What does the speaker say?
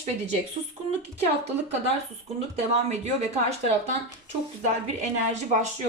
Keşfedecek. Suskunluk 2 haftalık kadar suskunluk devam ediyor ve karşı taraftan çok güzel bir enerji başlıyor.